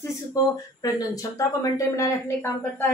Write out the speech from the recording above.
मस्तिष्क को प्रजनन क्षमता को मेंटेन बनाए रखने का काम करता है।